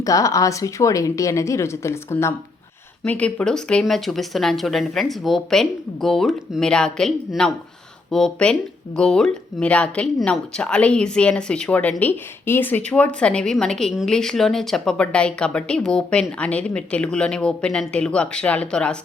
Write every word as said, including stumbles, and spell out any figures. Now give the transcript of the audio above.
ఇంకా ఆ switch word ఏంటి అనేది ఈరోజు తెలుసుకుందాం. మీకు ఇప్పుడు స్క్రీన్ మీద చూపిస్తున్నాను చూడండి friends. Open gold miracle now, open gold miracle now. చాలా ఈజీ అయిన స్విచ్ వర్డ్ అండి. ఈ స్విచ్ వర్డ్స్ అనేవి మనకి ఇంగ్లీష్లోనే చెప్పబడ్డాయి కాబట్టి ఓపెన్ అనేది మీరు తెలుగులోనే ఓపెన్ అని తెలుగు అక్షరాలతో రాసు.